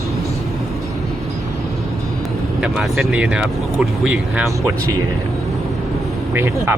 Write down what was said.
แต่มาเส้นนี้นะครับ คุณผู้หญิงห้ามปวดฉี่เลยไม่เห็นปรับ